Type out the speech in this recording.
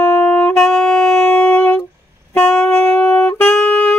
(no speech)